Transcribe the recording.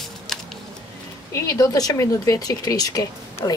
I dodat ćemo jedno 2-3 kriške.